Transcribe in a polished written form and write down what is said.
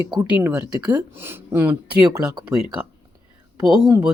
கூட்டின்னு வரத்துக்கு 3 o'clock போயிருக்கா. போகும்போது.